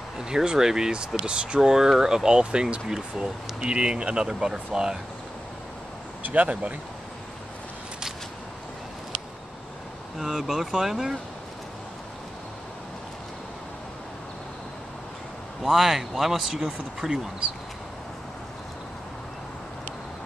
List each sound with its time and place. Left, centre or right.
0.2 s speech: centre
6.2 s speech: right
10.1 s speech: centre
15.6 s speech: centre